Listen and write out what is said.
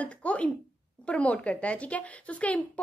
को प्रमोट करता है, ठीक है। तो उसका।